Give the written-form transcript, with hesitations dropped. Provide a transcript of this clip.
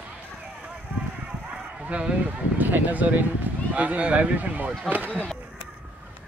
Dinosaur is in vibration mode.